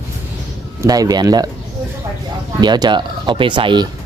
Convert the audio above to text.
ได้แหวนแล้ว เดี๋ยวจะเอาไปใส่